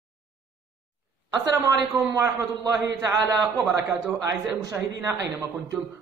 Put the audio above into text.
السلام عليكم ورحمة الله تعالى وبركاته أعزائي المشاهدين أينما كنتم.